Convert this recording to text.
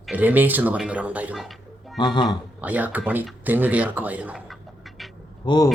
രമേശ് എന്ന് പറയുന്ന ഒരാളുണ്ടായിരുന്നു. ആഹാ. അയാൾക്ക് പണി തെങ്ങ് കയറക്കുമായിരുന്നു. ഓ.